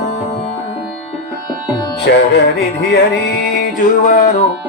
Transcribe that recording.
ಶರನಿಧಿಯ ನೀಜುವನು.